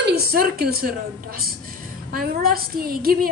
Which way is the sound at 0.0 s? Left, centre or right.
Right.